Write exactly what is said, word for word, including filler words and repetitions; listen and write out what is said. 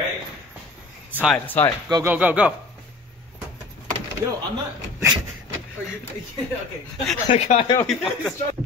Let's hide, let's hide. Go, go, go, go. Yo, I'm not. Are you okay? Kyle, he fucked up.